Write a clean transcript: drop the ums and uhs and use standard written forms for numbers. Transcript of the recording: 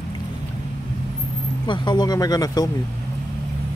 Well, how long am I gonna film you?